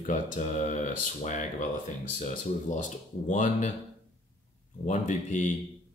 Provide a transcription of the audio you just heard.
Got a swag of other things. So we've lost one VP.